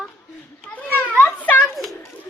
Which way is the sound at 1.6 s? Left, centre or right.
Centre.